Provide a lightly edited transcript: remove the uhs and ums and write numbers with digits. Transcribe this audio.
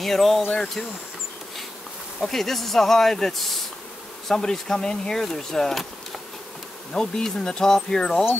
At all there too. Okay, this is a hive that's somebody's come in here. There's no bees in the top here at all.